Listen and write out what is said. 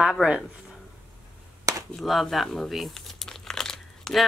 Labyrinth. Love that movie. Now,